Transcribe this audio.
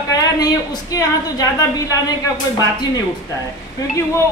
बकाया नहीं है उसके यहाँ तो ज़्यादा बिल आने का कोई बात ही नहीं उठता है, क्योंकि वो।